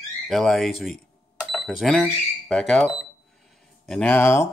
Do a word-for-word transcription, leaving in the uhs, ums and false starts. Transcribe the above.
L I H V. Press enter, back out. And now